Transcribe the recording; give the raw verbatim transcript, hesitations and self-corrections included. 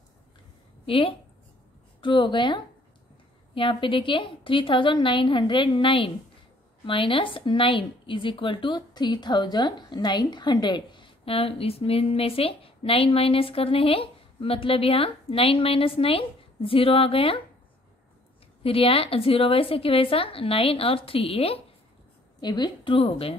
ये ट्रू हो गया। यहाँ पे देखिए three thousand nine hundred nine minus nine is equal to three thousand nine hundred. इसमें में से नाइन माइनस करने हैं, मतलब यहाँ nine minus nine zero आ गया। फिर यहाँ जीरो वैसे कि वैसा नाइन और थ्री, ये ये भी ट्रू हो गया।